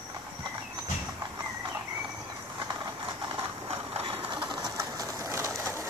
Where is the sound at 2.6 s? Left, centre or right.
Right.